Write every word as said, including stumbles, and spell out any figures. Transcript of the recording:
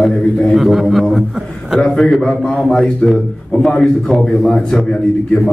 Everything going on. But I figured my mom, I used to, my mom used to call me a lot and tell me I need to give my